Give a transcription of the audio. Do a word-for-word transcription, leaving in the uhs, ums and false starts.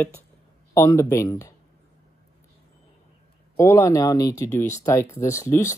On the bend. All I now need to do is take this loose